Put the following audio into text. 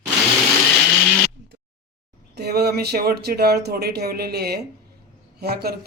ते बघा, मी शेवटची डाळ थोडी ठेवलेली आहे. ह्या करता.